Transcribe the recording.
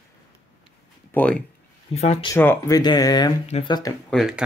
Poi vi faccio vedere nel frattempo il cane.